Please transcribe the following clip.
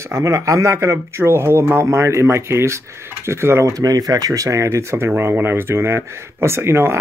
I'm not gonna drill a hole and mount mine in my case, just because I don't want the manufacturer saying I did something wrong when I was doing that. Plus, you know,